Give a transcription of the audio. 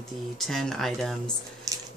The 10 items.